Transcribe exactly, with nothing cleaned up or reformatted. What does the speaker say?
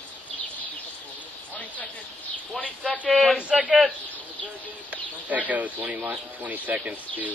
twenty seconds. twenty seconds. Twenty seconds. Echo, twenty, twenty seconds to.